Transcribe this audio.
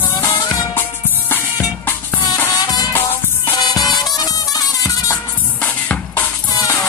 (no speech)